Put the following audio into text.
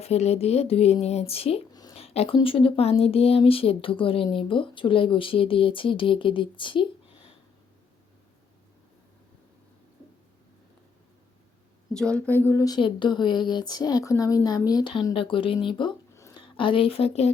ফেলে দিয়ে ধুয়ে নিয়েছি। এখন শুধু পানি দিয়ে আমি সেদ্ধ করে নিব। চুলায় বসিয়ে দিয়েছি, ঢেকে দিচ্ছি। জলপাইগুলো সেদ্ধ হয়ে গেছে। এখন আমি নামিয়ে ঠান্ডা করে নিব। আর এই ফাঁকে।